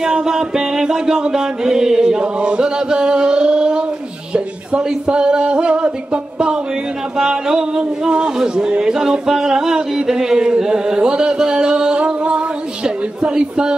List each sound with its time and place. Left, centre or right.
0.0 s speech: centre
4.3 s a sound: centre
7.2 s speech: centre